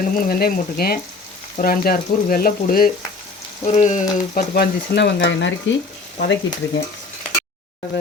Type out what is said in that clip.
2-3 வெந்தயம் போட்டிருக்கேன். ஒரு 5-6 கூறு வெள்ளைப்பூடு, ஒரு 10-15 சின்ன வெங்காயம் நறுக்கி வதக்கிட்டுருக்கேன்.